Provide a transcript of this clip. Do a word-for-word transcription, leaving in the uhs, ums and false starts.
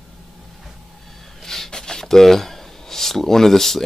The one of the.